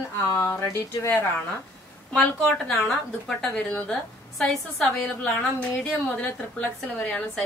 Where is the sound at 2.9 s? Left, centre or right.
Centre.